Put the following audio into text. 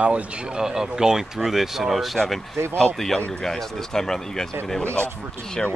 Knowledge of going through this in 07 help the younger guys this time around that you guys have been able to help share.